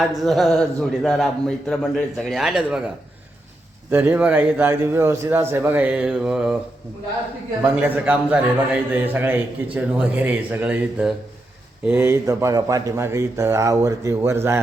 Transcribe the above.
आज जोडीदार मित्रमंडळी सगळे आल्यात बघा. तर हे बघा, इथं अगदी व्यवस्थित असं आहे बघा. हे बंगल्याचं काम झालंय बघा इथं. हे सगळं हे किचन वगैरे हे सगळं इथं. हे इथं बघा पाठीमागे इथं हा वरती वर जाय.